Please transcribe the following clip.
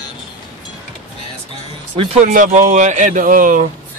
We putting up over at the.